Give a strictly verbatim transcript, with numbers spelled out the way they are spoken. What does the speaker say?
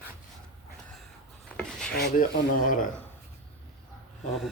Adı Anara. Ha, bu.